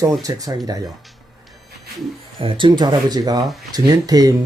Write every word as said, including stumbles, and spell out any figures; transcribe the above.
좋은 책상이라요. 어, 증조 할아버지가 정현태임.